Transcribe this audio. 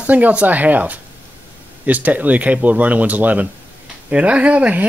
Nothing else I have is technically capable of running Windows 11. And I have a